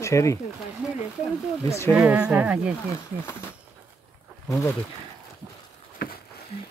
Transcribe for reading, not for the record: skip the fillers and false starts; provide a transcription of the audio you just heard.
Cherry. This cherry also. Yes. Bunu da dök.